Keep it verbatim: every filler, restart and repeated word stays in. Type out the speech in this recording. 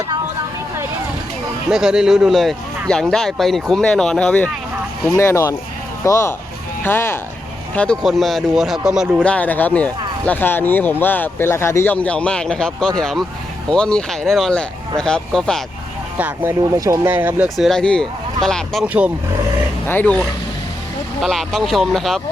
เราเราไม่เคยได้รื้อดู ไม่เคยได้รื้อดูเลย อย่างได้ไปนี่คุ้มแน่นอนนะครับพี่ ใช่ค่ะ คุ้มแน่นอน ก็ถ้าถ้าทุกคนมาดูนะครับก็มาดูได้นะครับเนี่ยราคานี้ผมว่าเป็นราคาที่ย่อมเยามากนะครับ ก็แถมผมว่ามีไข่แน่นอนแหละนะครับ ก็ฝากฝากมาดูมาชมได้นะครับ เลือกซื้อได้ที่ตลาดต้องชม ให้ดู ตลาดต้องชมนะครับ